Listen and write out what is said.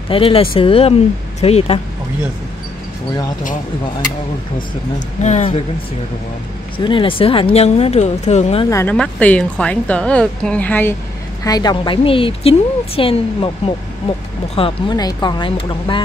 Tại đây là sữa gì ta? Oh, hier, Soja hat doch auch über 1 Euro gekostet, ne? Ja. Jetzt wieder günstiger geworden. Sữa này là sữa hạnh nhân, nó thường là nó mắc tiền khoảng cỡ 2 đồng 79 cent một hộp, bữa này còn lại 1 đồng 3.